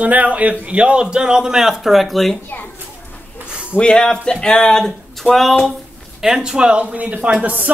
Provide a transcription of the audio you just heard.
So now, if y'all have done all the math correctly, we have to add 12 and 12. We need to find the sum.